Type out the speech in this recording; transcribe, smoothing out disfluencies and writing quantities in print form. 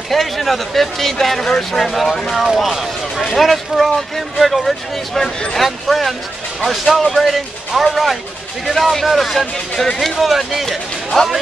Occasion of the 15th anniversary of medical marijuana, Dennis Peron, Kim Quiggle, Richard Eastman, and friends are celebrating our right to give out medicine to the people that need it.